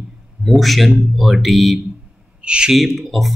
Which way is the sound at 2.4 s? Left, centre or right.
Right.